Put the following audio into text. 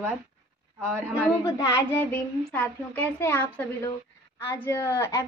और हमारे नमो बुद्धाय, जय भीम साथियों, कैसे हैं आप सभी लोग। आज।